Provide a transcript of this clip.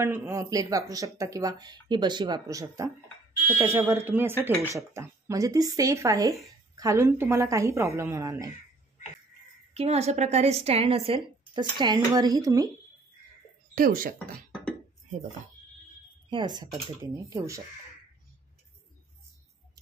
पण प्लेट वापरू शकता किंवा ही बशी वापरू शकता. तर त्याच्यावर तुम्ही असं ठेवू शकता, म्हणजे ती सेफ आहे, खालून तुम्हाला काही प्रॉब्लेम होणार नाही. किंवा अशा प्रकारे स्टँड असेल तर स्टँडवरही तुम्ही ठेवू शकता. हे बघा, हे अशा पद्धतीने ठेवू शकता.